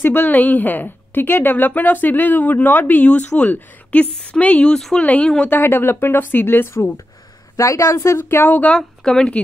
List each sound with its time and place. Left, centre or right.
0.0 s a woman's voice: left
4.7 s speech: centre
5.0 s a woman's voice: left
5.5 s a woman's voice: left
7.5 s speech: left
8.6 s speech: centre